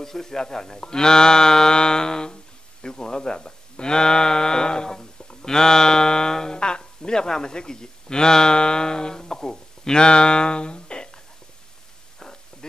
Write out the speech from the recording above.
So sira fɛ a n'a ye. Naam. Bi ko ba ba. Naam. Naam. Ah, mina ko a ma se k'i je. Naam. A ko. Naam.